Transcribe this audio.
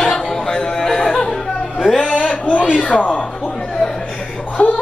後輩だね。コービーさん。